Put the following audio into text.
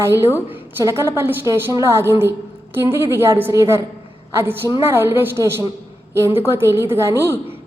రైలు చిలకలపల్లి స్టేషన్లో ఆగింది. కిందికి దిగాడు శ్రీధర్. అది చిన్న రైల్వే స్టేషన్. ఎందుకో తెలియదు గాని.